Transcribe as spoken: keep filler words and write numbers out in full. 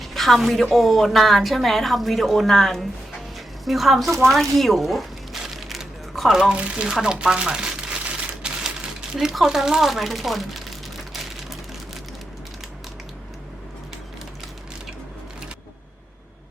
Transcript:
ทำวิดีโอนานใช่ไหมทำวิดีโอนาน มีความรู้สึกว่าหิว ขอลองกินขนมปังหน่อย ลิปเขาจะรอดไหมทุกคน